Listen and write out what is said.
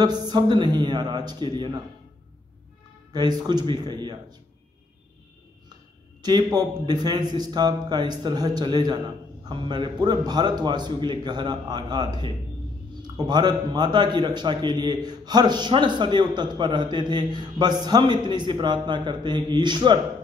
शब्द नहीं है यार आज के लिए ना गाइस, कुछ भी कहिए। आज chief of defence staff का इस तरह चले जाना हमारे पूरे भारतवासियों के लिए गहरा आघात है। वो भारत माता की रक्षा के लिए हर क्षण सदैव तत्पर रहते थे। बस हम इतनी सी प्रार्थना करते हैं कि ईश्वर।